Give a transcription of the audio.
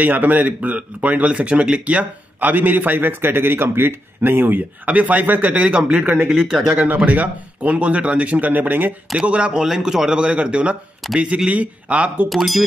यहाँ पे मैंने पॉइंट वाले सेक्शन में क्लिक किया, अभी मेरी 5x category complete नहीं हुई है। अब ये 5x category complete करने के लिए क्या क्या करना पड़ेगा, कौन कौन से ट्रांजेक्शन करने पड़ेंगे। देखो, अगर आप ऑनलाइन कुछ ऑर्डर वगैरह करते हो ना, बेसिकली आपको कोई सी भी